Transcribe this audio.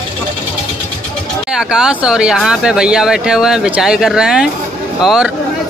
आकाश और यहाँ पे भैया बैठे हुए हैं, बिचाई कर रहे हैं। और।